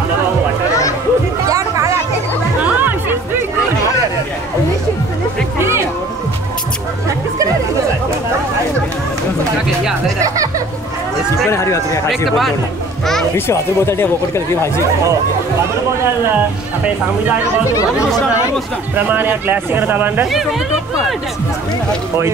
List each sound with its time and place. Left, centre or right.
2.6 s music: right
11.5 s a sound: left
12.3 s a sound: centre
13.5 s speech: left
17.7 s speech: left
18.9 s speech: right